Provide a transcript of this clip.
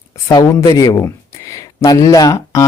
സൗന്ദര്യവും നല്ല